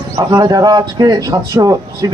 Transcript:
আপনারা যারা আজকে 700।